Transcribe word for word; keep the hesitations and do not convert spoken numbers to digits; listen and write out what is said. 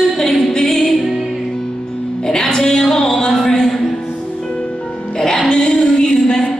Make it big, and I tell all my friends that I knew you back.